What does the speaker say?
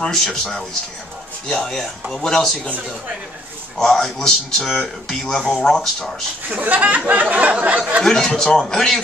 Cruise ships, I always gamble. Yeah. Well, what else are you going to do? Well, I listen to B-level rock stars. That's what's on. Who do you